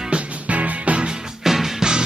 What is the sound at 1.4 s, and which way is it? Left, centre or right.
Music, centre.